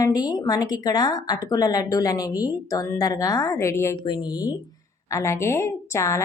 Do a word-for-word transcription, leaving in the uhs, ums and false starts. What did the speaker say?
అండి, మనకి ఇక్కడ అటుకుల లడ్డూలు అనేవి తొందరగా రెడీ అయిపోయినాయి. అలాగే చాలా.